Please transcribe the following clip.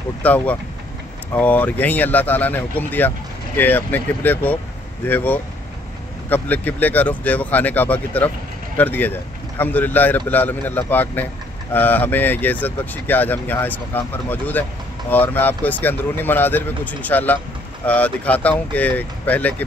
उठता हुआ। और यहीं अल्लाह ताला ने हुक्म दिया कि अपने किबले को जो है वो किबले का रुख जो है वो खाने काबा की तरफ कर दिया जाए। अल्हम्दुलिल्लाह रब्बिल आलमीन, अल्लाह पाक ने हमें ये इज़्ज़त बख्शी कि आज हम यहाँ इस मकाम पर मौजूद हैं। और मैं आपको इसके अंदरूनी मनाज़िर भी कुछ इंशाअल्लाह दिखाता हूँ कि पहले।